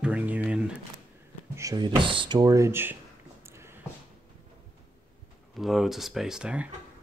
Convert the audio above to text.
Bring you in, show you the storage. Loads of space there.